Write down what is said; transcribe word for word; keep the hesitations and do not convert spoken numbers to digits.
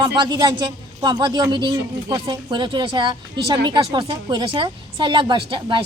পম্পা দিয়ে আনছে, পম্পা দিয়েও মিটিং করছে, কইরা টইরা সেরা হিসাব নিকাশ করছে, কইরা সেরা চার লাখ বাইশ বাইশ।